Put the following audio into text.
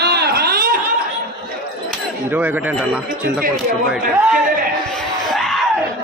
21 అంటన్నా Chintakunta Subbareddy.